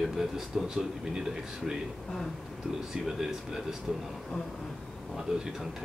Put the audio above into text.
Bladder stone, so we need an X-ray to see whether it's bladder stone or not. Otherwise you can't tell.